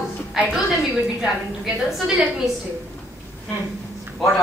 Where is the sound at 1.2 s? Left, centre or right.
Centre.